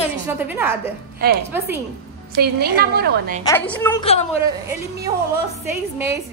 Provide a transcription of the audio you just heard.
A gente não teve nada. É. Tipo assim... Vocês nem namorou, né? A gente nunca namorou. Ele me enrolou 6 meses.